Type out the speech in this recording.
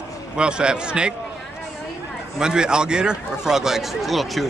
What else do I have? Snake? Reminds me of alligator or frog legs. It's a little chewy.